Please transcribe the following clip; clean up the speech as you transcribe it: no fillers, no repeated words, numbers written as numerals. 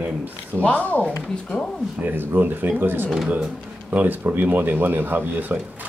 So wow, he's grown. Yeah, he's grown definitely because he's older. Now he's probably more than 1.5 years, right?